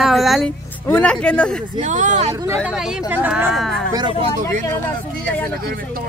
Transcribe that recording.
Dali, una que no. No, algunas están ahí enfrente. Pero cuando viene una aquí ya se le duerme todo.